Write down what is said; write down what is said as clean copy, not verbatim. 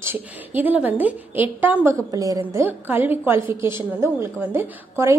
இதில் வந்து 8ஆம் வகுப்புலேருந்து கல்வி குவாலிஃபிகேஷன் வந்து உங்களுக்கு வந்து.